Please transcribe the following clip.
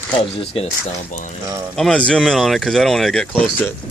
Cub's just gonna stomp on it. No, I'm gonna zoom in on it because I don't want to get close to it.